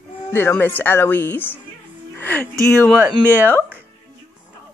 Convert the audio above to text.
Little Miss Eloise, do you want milk?